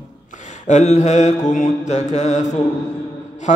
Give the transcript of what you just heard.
ألهاكم التكاثر.